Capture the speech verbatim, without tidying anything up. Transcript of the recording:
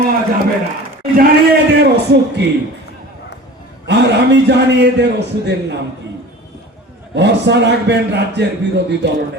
যাবে না। আমি জানি এদের অসুখ কি, আর আমি জানি এদের ওষুধের নাম কি। ভরসা রাখবেন রাজ্যের বিরোধী দলনেতা।